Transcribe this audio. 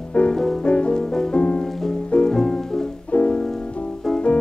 (no speech)